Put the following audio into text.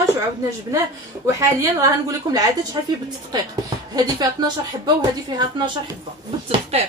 وعاودنا جبناه، وحاليا راه نقول لكم العدد شحال فيه بالتدقيق. هذه فيها 12 حبه وهذه فيها 12 حبه بالتدقيق.